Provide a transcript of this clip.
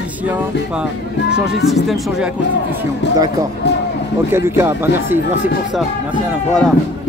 Enfin, changer le système, changer la Constitution. D'accord. Ok Lucas, bah merci, merci pour ça. Merci Alain. Voilà.